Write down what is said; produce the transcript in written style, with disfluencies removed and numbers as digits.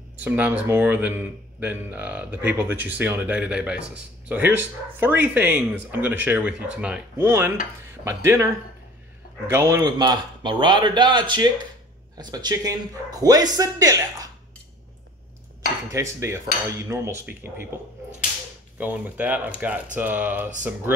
Sometimes more than the people that you see on a day-to-day basis. So here's three things I'm going to share with you tonight. One, my dinner. I'm going with my ride or die chick. That's my chicken quesadilla. Chicken quesadilla for all you normal speaking people. Going with that, I've got some grilled